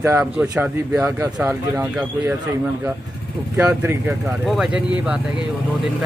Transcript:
आपको शादी ब्याह का, सालगिरह का, कोई ऐसे इवेंट का, तो क्या तरीका कार है? वो भाईजान ये बात है कि वो 2 दिन।